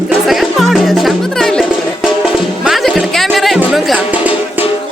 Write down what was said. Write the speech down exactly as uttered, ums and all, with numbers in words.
इकडं सगळ्या पाहुणे शांत राहिले. माझ्याकडे कॅमेरा आहे म्हणून का?